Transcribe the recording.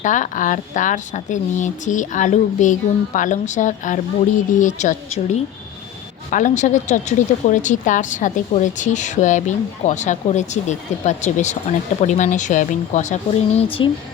আর তার সাথে নিয়েছি আলু, বেগুন, পালং শাক আর বড়ি দিয়ে চচ্চড়ি। পালং শাকের চচ্চড়ি তো করেছি, তার সাথে করেছি সয়াবিন কষা করেছি। দেখতে পাচ্ছ বেশ অনেকটা পরিমাণে সয়াবিন কষা করে নিয়েছি।